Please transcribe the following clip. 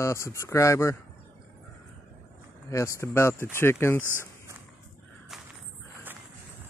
Subscriber asked about the chickens.